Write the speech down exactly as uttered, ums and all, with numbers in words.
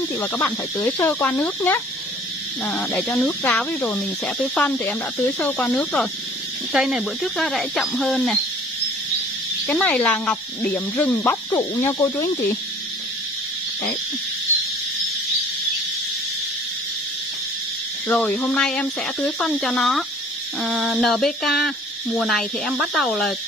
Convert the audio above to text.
Chị và các bạn phải tưới sơ qua nước nhé, à, để cho nước ráo đi rồi mình sẽ tưới phân. Thì em đã tưới sơ qua nước rồi. Cây này bữa trước ra rễ chậm hơn này. Cái này là ngọc điểm rừng bóc trụ nha cô chú anh chị. Đấy. Rồi hôm nay em sẽ tưới phân cho nó à, en pê ca. Mùa này thì em bắt đầu là